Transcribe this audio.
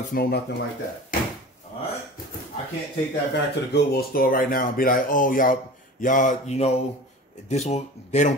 No nothing like that. All right. I can't take that back to the Goodwill store right now and be like, oh, y'all, you know, this will, they don't.